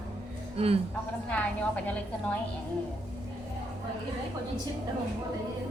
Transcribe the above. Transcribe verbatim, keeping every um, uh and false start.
อืม เอากระทำทายย่อไปเท่าเล็กเท่าน้อยเออ คนนี้คนยังชิดตรงว่าเลย.